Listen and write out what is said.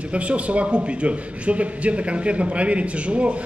Это все в совокупе идет. Что-то где-то конкретно проверить тяжело.